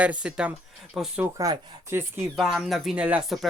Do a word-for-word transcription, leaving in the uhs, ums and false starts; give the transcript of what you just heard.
Wersy tam, posłuchaj, wszystkich wam nawinę lasu.